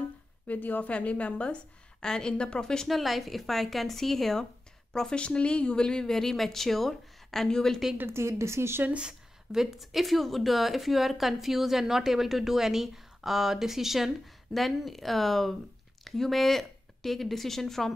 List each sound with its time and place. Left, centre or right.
0.5 s a woman's voice: left; by 2.9 s centre
2.9 s speech: centre
5.1 s speech: left
8.1 s a woman's voice: right
9.0 s speech: centre